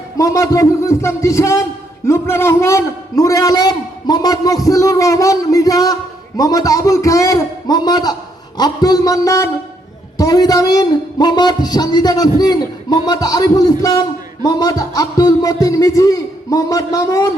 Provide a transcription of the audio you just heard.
Mohammad Rafiqul Islam Zeeshan, Lubna Rahman, Nure Alam, Mohammad Mokselur Rahman Mirza, Mohammad Abul Khayer, Mohammad Abdul Mannan, Towhid Amin, Mohammad Sanjida Nasrin, Mohammad Ariful Islam, Mohammad Abdul Matin Miji, Mohammad Mamun.